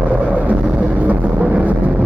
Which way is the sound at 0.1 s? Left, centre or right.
Right.